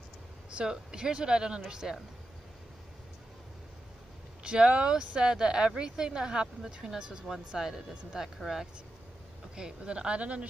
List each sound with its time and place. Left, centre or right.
0.6 s a woman's voice: centre
4.4 s a woman's voice: centre
9.6 s speech: centre